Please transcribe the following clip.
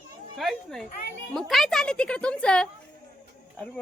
काहीच नाही. मग काय चाललंय तिकडे तुमचं? अरे.